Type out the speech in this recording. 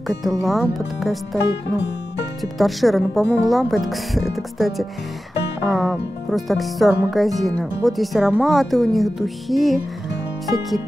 Какая-то лампа такая стоит, ну, типа торшера. Но, по-моему, лампа это, кстати, просто аксессуар магазина. Вот есть ароматы у них, духи, всякие.